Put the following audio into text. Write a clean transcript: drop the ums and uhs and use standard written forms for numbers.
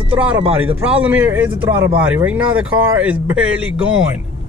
The throttle body. The problem here is the throttle body. Right now the car is barely going.